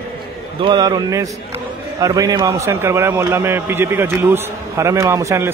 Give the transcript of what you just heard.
2019 अरबईन इमाम हुसैन करबला मोहल्ला में पीजेपी का जुलूस हरम इमाम हुसैन।